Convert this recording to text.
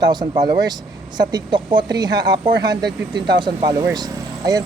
Followers. Sa TikTok po, 415,000 followers. Ayan.